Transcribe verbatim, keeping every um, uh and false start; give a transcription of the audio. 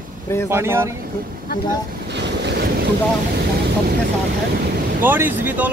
पानी आ रही है। खुदा खुदा सबके साथ है। God is with all.